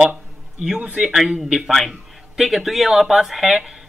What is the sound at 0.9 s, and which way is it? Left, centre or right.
Speech, centre.